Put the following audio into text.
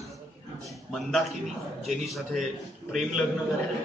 મંદાકિની, જેની સાથે પ્રેમ લગ્ન કર્યા.